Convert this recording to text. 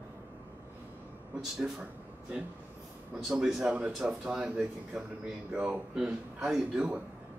What's different? Yeah. When somebody's having a tough time, they can come to me and go, how do you do it?